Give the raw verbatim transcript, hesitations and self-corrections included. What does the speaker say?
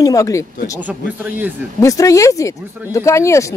Не могли? Потому что быстро ездит. Быстро ездит? Быстро Да, ездит. Конечно.